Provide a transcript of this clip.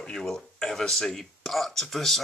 You will ever see. But for